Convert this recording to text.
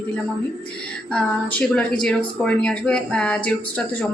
দিলাম আমি। সেগুলো আর কি জেরক্স করে নিয়ে আসবে। জেরক্সটা তো জমা।